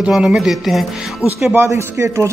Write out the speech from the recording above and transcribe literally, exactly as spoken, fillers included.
दौरान हमें देते हैं। उसके बाद इसके ट्रोजन।